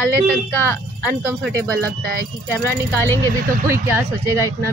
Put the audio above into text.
तक का अनकंफर्टेबल लगता है कि कैमरा निकालेंगे भी तो कोई क्या सोचेगा, इतना।